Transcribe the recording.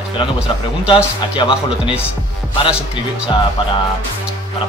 Esperando vuestras preguntas, aquí abajo lo tenéis para suscribir, o sea, para